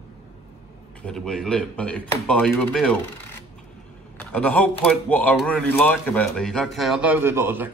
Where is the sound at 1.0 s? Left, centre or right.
Centre.